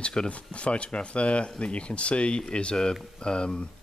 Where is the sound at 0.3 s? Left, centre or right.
Left.